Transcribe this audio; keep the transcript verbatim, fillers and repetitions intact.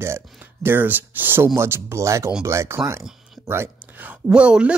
That there's so much black on black crime, right? Well, let's